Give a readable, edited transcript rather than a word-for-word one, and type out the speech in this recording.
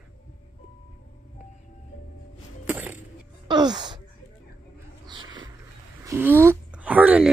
Ugh. Harden.